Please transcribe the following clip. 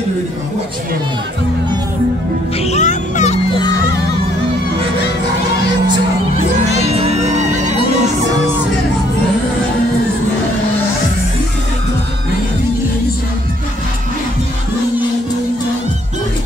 Watch me.